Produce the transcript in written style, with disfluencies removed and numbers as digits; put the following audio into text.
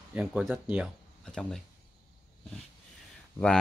Em có rất nhiều ở trong đây. Và.